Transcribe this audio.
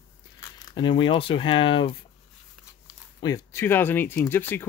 And then we also have 2018 Gypsy